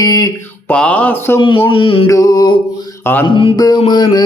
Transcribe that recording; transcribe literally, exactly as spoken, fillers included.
பாசம் உண்டோ அந்த மன.